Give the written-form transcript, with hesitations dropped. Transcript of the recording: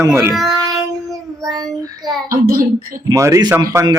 ಮರ್ಲಿ. ಮರಿ ಸಂಪಂಗ.